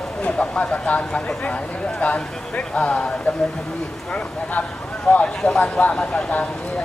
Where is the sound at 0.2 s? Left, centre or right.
Centre.